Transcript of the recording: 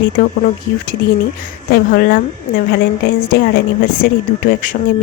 কোনো গিফট দিইনি, তাই ভাবলাম ভ্যালেন্টাইন্স ডে আর অ্যানিভার্সারি দুটো একসঙ্গে।